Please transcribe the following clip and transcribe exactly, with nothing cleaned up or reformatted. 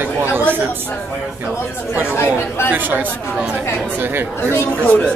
Take one of those shirts, you know, put a little fisheye screw on it and say, hey, here's a Christmas.